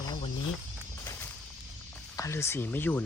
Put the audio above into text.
แล้ววันนี้ ท่านฤาษีไม่อยู่